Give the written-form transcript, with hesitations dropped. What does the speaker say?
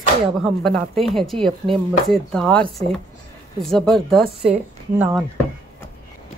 अब हम बनाते हैं जी अपने मज़ेदार से ज़बरदस्त से नान।